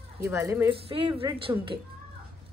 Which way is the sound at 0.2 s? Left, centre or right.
Centre.